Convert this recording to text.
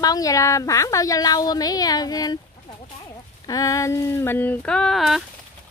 Bông vậy là khoảng bao nhiêu lâu mới mình có.